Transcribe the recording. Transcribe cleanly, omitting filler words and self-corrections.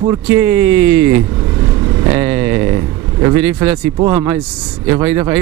Porque eu virei e falei assim, porra, mas eu ainda vai.